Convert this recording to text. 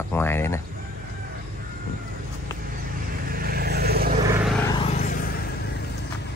Mặt ngoài đây nè.